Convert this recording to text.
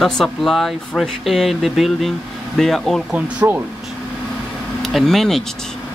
That supply fresh air in the building, they are all controlled and managed.